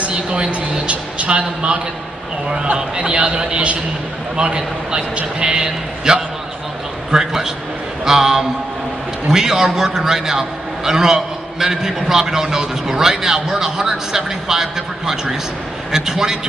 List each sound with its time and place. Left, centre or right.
0.0 s a man's voice: right
3.0 s a man's voice: right